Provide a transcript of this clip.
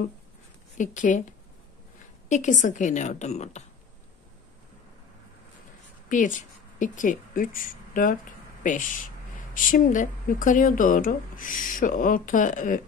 2 2 sık iğne ördüm burada. 1 2 3 4 5. Şimdi yukarıya doğru şu orta.